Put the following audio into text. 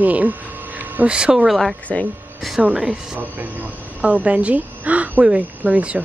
It was so relaxing. So nice. Oh, Benji. Oh, Benji? Wait, wait, let me show.